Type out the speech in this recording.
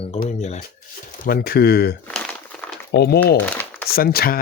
ก็ไม่มีอะไร มันคือ โอโม่ซันช